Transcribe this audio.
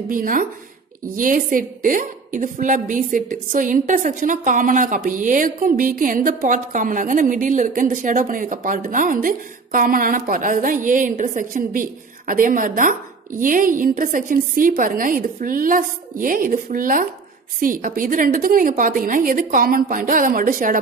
பினா ஏ set, இது ஃபுல்லா B set. So இன்டர்செக்ஷனாக காமனாக இருக்கும். அப்போ ஏக்கும் பிக்கும் எந்த பார்ட் காமனாக இருக்கும்? இந்த மிடில் இருக்க இந்த ஷேடோ பண்ணியிருக்க பார்ட் தான் வந்து காமனான பார்ட். அதுதான் A intersection B. அதே மாதிரி தான் A intersection C பாருங்க, இது ஃபுல்லா ஏ, இது ஃபுல்லா சி. அப்போ இது ரெண்டுத்துக்கும் நீங்க பாத்தீங்கன்னா எது காமன் பாயிண்டோ அதை மட்டும் ஷேடோ.